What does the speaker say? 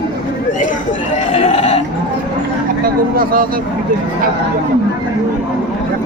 একটা গরু আছে।